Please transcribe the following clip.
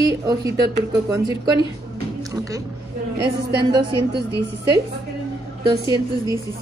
Y ojito turco con circonia. Ok. Ese está en 216. 217.